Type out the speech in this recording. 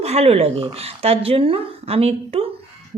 ভালো লাগে, তার জন্য আমি একটু।